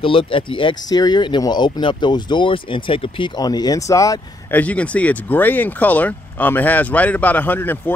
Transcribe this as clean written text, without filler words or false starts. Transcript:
A look at the exterior, and then we'll open up those doors and take a peek on the inside. As you can see, it's gray in color. It has right at about 114.